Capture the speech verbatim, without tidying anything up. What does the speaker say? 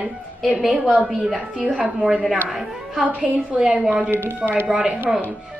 It may well be that few have more than I. How painfully I wandered before I brought it home.